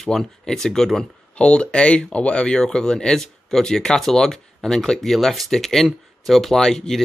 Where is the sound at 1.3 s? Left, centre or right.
Left.